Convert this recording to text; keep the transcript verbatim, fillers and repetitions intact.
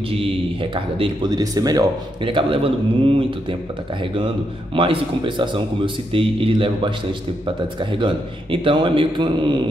De recarga dele poderia ser melhor. Ele acaba levando muito tempo para estar carregando, mas em compensação, como eu citei, ele leva bastante tempo para estar descarregando. Então é meio que um